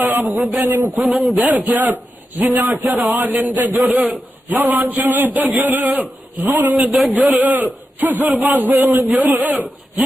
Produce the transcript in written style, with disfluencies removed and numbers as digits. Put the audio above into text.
Bu benim kulum derken zinakar halinde görür, yalancılığı da görür, zulmü de görür, küfürbazlığını görür.